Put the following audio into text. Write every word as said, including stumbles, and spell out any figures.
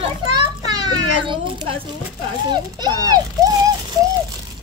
Iya, suka, suka, suka.